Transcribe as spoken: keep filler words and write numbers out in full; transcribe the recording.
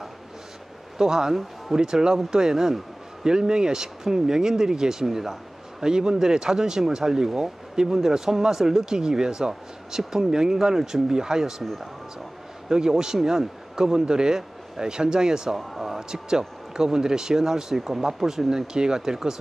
또한 우리 전라북도에는 열 명의 식품 명인들이 계십니다. 이분들의 자존심을 살리고 이분들의 손맛을 느끼기 위해서 식품 명인관을 준비하였습니다. 그래서 여기 오시면 그분들의 현장에서 직접 그분들의 시연할 수 있고 맛볼 수 있는 기회가 될 것으로.